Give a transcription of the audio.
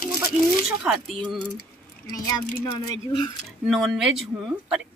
वो तो इन्नू सा खाती हूँ। नहीं, आप भी नॉन वेज हूँ। नॉन वेज हूँ पर।